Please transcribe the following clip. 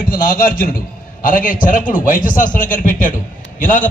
నాగార్జునుడు. అలాగే చరకుడు వైద్యశాస్త్రం కనిపెట్టాడు. ఇలాగ.